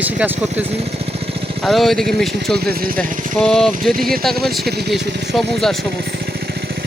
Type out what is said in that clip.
কৃষি কাজ করতেছি, আর ওইদিকে মেশিন চলতেছে। দেখেন সব যেদিকে তাকাবেন সেদিকে শুধু সবুজ আর সবুজ।